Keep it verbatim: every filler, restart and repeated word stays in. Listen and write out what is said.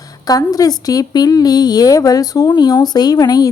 கந்திருஷ்டி, பில்லி, ஏவல், சூனியம், செய்வனை.